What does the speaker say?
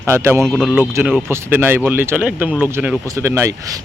তেমন কোনো লোকজনের উপস্থিতি নাই বললেই চলে, একদম লোকজনের উপস্থিতি নাই।